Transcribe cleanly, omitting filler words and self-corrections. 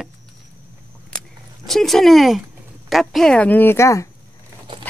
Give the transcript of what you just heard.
춘천의 카페 언니가.